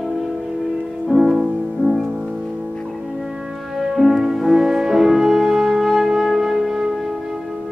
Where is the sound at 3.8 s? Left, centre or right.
Centre.